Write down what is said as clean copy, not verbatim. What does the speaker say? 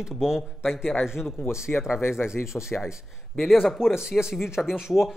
Muito bom estar interagindo com você através das redes sociais. Beleza pura? Se esse vídeo te abençoou,